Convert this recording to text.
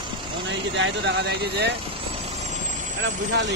এই যে যাই তো দেখা যায় যে একটা বিশাল।